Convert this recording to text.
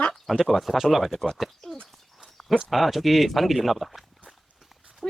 안 될 것 같아. 다시 올라가야 될 것 같아. 응? 아, 저기 가는 길이 있나 보다.